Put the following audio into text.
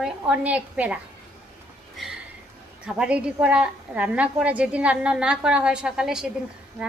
অনেক প্যারা, খাবার রেডি করা, রান্না করা। যেদিন রান্না না করা হয় সকালে সেদিন।